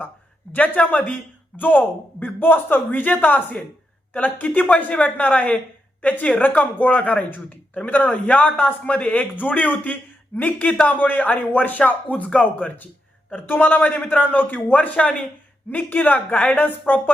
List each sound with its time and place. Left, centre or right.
0.5 s a man's voice: left
7.3 s a man's voice: left
13.3 s a man's voice: left
15.7 s a man's voice: left